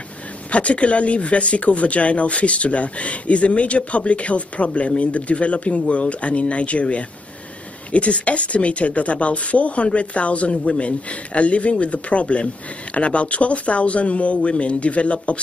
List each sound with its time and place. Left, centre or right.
0.5 s speech: left